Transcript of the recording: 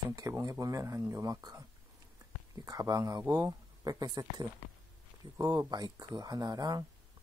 개봉해보면 한 요만큼 가방하고 백팩 세트, 그리고 마이크 하나랑.